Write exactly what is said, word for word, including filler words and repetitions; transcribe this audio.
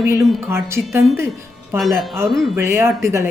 கனவிலும் காட்சி தந்து பல அருள் விளையாட்டுகளை.